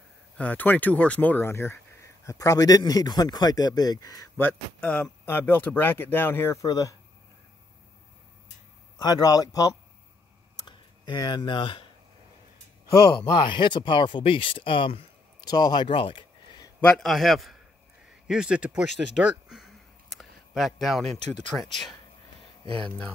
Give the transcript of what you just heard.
22 horse motor on here. I probably didn't need one quite that big, but I built a bracket down here for the hydraulic pump, and oh my, it's a powerful beast. It's all hydraulic, but I have used it to push this dirt back down into the trench, and